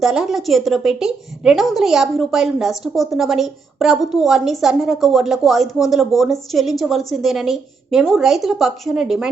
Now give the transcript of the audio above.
దళారుల చేతిలో పెట్టి 250 రూపాయలు నష్టపోతున్నామని, ప్రభుత్వం అన్ని సన్నరక వడ్లకు 500 బోనస్ చెల్లించవలసిందేనని మేము రైతుల పక్షాన డిమాండ్.